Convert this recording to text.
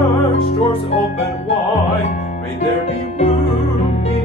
Church doors open wide, may there be room.